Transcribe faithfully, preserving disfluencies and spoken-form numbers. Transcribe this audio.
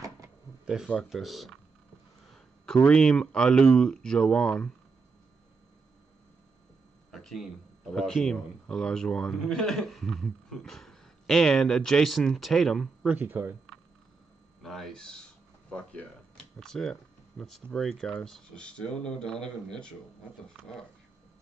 They fucked us. Kareem Olajuwon. Hakeem. Hakeem Olajuwon. And a Jayson Tatum rookie card. Nice. Fuck yeah. That's it. That's the break, guys. So still no Donovan Mitchell. What the fuck?